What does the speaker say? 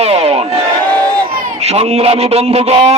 সংগ্রামী বন্ধুগণ।